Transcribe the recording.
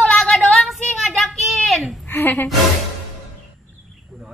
Laga doang sih ngajakin.